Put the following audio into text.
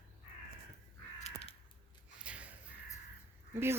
Білий.